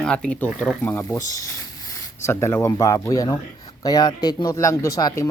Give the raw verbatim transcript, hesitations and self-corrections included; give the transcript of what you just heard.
Ang ating ituturok, mga boss, sa dalawang baboy, ano. Kaya take note lang do sa ating.